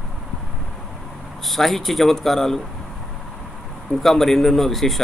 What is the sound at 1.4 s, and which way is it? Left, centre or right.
A man's voice, centre.